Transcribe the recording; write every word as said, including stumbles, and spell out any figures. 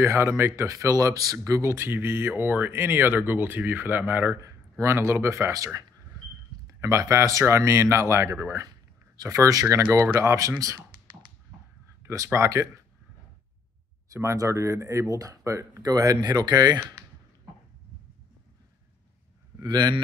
How to make the Philips Google T V or any other Google T V for that matter run a little bit faster. And by faster, I mean not lag everywhere. So first you're gonna go over to options, to the sprocket. So mine's already enabled, but go ahead and hit okay. Then